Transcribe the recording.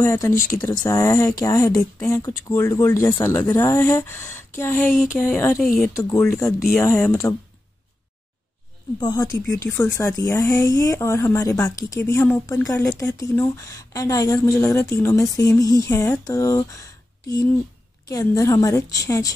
है तनिष्क की तरफ से आया है, क्या है देखते हैं। कुछ गोल्ड गोल्ड जैसा लग रहा है, क्या है ये, क्या है? अरे ये तो गोल्ड का दिया है, मतलब बहुत ही ब्यूटीफुल सा दिया है ये। और हमारे बाकी के भी हम ओपन कर लेते हैं तीनों। And I guess मुझे लग रहा है तीनों में सेम ही है, तो तीन के अंदर हमारे 6-6।